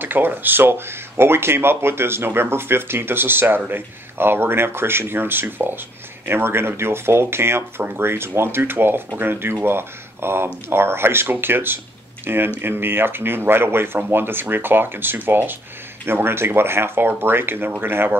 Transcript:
Dakota. So what we came up with is November 15th is a Saturday. We're going to have Christian here in Sioux Falls. And we're going to do a full camp from grades 1 through 12. We're going to do our high school kids in the afternoon right away from 1 to 3 o'clock in Sioux Falls. Then we're going to take about a half hour break, and then we're going to have our